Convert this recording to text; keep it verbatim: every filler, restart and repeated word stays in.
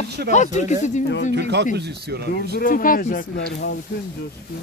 Halk türküsü değil mi? Türk halk müziği istiyor. Durduramayacaklar halkın coşkunu.